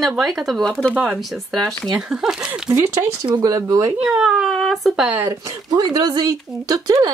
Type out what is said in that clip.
Bajka to była, podobała mi się strasznie. Dwie części w ogóle były. Ja, super! Moi drodzy, i to tyle.